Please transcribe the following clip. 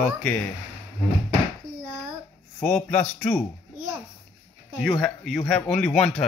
Okay. 4 plus 2. Yes. Okay. You have only one turn.